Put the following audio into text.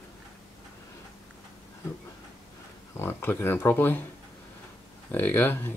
I won't click it in properly. There you go. You